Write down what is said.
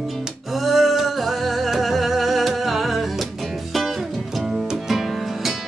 Alive.